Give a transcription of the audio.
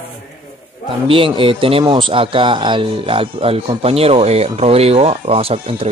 También tenemos acá al compañero Rodrigo. Vamos a entrevistar.